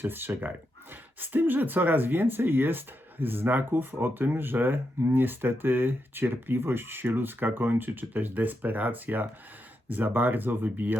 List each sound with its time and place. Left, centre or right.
0.0 s speech: right